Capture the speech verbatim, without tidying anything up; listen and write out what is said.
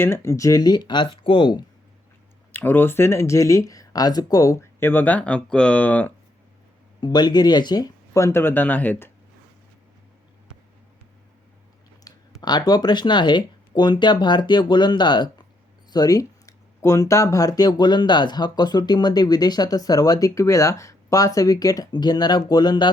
झेलिआझकोव Rosen झेलिआझकोव हे बघा बल्गेरियाचे पंतप्रधान आहेत. आठवा प्रश्न आहे, कोणत्या भारतीय गोलंदाज सॉरी कोणता भारतीय गोलंदाज हा कसोटीमध्ये विदेशात सर्वाधिक वेळा पाच विकेट घेणारा गोलंदाज?